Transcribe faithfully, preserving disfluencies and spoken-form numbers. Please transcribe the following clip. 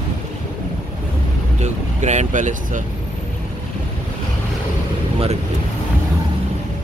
जो grand palace था मर्ग।